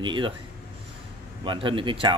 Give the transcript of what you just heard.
Nhĩ rồi. Bản thân những cái chảo.